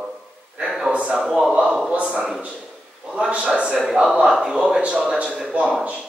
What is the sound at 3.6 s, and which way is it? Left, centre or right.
A man's voice, right.